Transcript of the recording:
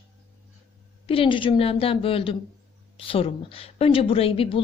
Birinci cümlemden böldüm sorumu. Önce burayı bir